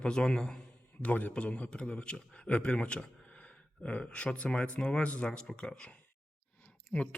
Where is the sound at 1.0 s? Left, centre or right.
Left.